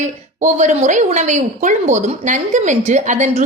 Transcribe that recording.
ஒவ்வொரு முறை உணவை உட்கொள்ளும் போதும் நன்கு மென்று அதன்